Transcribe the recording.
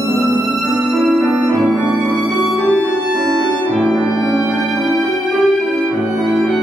(no speech)